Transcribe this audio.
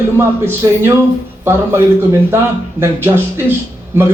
Lumapit sa inyo para magrekomenda ng justice,